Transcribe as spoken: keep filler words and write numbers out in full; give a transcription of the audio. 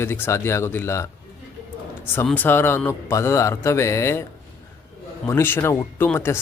ಸಾಧ್ಯ ಆಗೋದಿಲ್ಲ. ಸಂಸಾರ ಅನ್ನೋ ಪದದ ಅರ್ಥವೇ ಮನುಷ್ಯನ ಹುಟ್ಟು ಮತ್ತು.